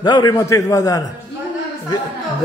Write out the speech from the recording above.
Dobro, imate 2 dana.